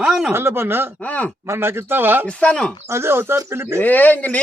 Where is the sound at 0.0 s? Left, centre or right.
Centre.